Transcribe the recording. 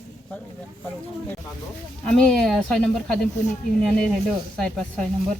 আমি 6 নম্বর খাদিমপুর ইউনিয়নের হলো 4, 5, 6 নম্বর।